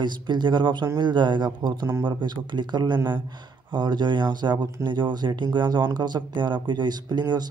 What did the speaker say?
Spell checker का option मिल जाएगा, fourth number पे इसको क्लिक कर लेना है। और जो यहाँ से आप अपने जो सेटिंग को यहाँ से ऑन कर सकते हैं और आपकी जो स्पेलिंग है।